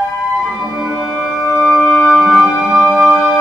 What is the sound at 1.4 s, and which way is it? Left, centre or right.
Music, right.